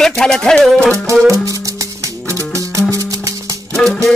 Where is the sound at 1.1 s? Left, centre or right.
Right.